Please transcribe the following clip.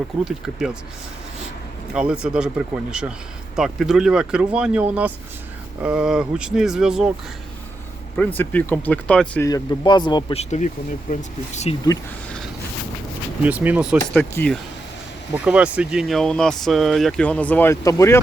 Крутить капець. Але це навіть прикольніше. Так, підрульове керування у нас, гучний зв'язок. В принципі, комплектація якби базова, почтовік, вони, в принципі, всі йдуть плюс-мінус ось такі. Бокове сидіння у нас, як його називають, табурет.